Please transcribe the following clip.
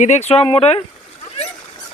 কি দেখছো আম্মুরে?